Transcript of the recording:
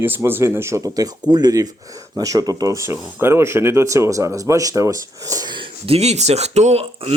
Мозги насчет тих кулерів, насчет того всього. Коротше, не до цього зараз. Бачите, ось. Дивіться, хто.